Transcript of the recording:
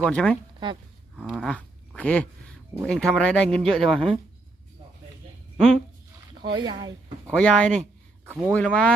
ก่อนใช่ไหม ครับ อ๋ออ่ะโอเคเองทำอะไรได้เงินเยอะจังวะฮะ หืม ขอยาย ขอยายนี่ขโมยละมั้ง